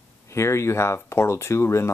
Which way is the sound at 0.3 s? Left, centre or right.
Left.